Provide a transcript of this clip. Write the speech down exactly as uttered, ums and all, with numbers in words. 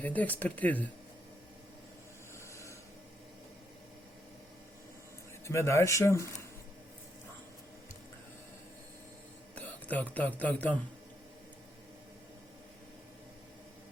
Йде експертизи. Йдемо далі. Так, так, так, так, там.